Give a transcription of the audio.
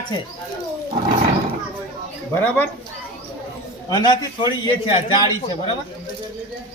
છે, બરાબર? આનાથી થોડી એ છે, આ જાળી છે, બરાબર?